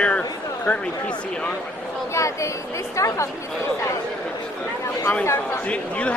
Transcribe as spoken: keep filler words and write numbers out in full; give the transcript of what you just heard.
They're currently P C only. Yeah, they, they start from P C side. Yeah, we I mean, start from do, do you